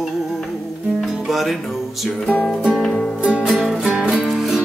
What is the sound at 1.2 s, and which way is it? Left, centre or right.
Music, centre.